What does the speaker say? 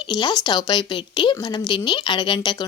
ఇలా స్టవ్ పై పెట్టి మనం దీన్ని అడగంటకుండా.